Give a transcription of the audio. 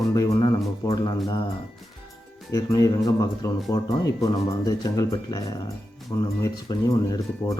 One by ஒன்னாக நம்ம போடலாம் தான். ஏற்கனவே வெங்கம்பாக்கத்தில் ஒன்று போட்டோம். இப்போ நம்ம வந்து செங்கல்பட்டில் ஒன்று முயற்சி பண்ணி ஒன்று எடுத்து போடுறோம்.